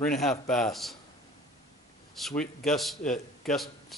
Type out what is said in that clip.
3.5 baths. Suite, guest.